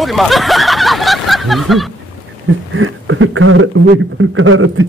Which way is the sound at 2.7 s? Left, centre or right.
Right.